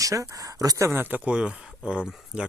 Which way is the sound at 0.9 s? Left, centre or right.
Right.